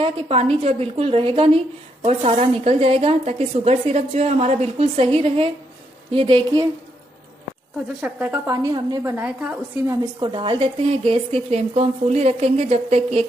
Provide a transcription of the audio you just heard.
कि पानी जो है बिल्कुल रहेगा नहीं और सारा निकल जाएगा, ताकि शुगर सिरप जो है हमारा बिल्कुल सही रहे। ये देखिए, तो जो शक्कर का पानी हमने बनाया था उसी में हम इसको डाल देते हैं। गैस की फ्लेम को हम फुल ही रखेंगे जब तक ये।